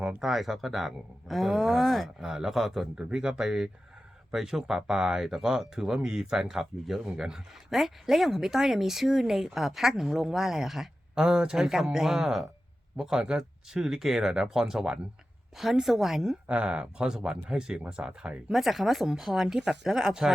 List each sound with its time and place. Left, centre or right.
0.2 s speech: centre
3.0 s speech: centre
11.1 s speech: centre
16.5 s speech: right
18.5 s speech: centre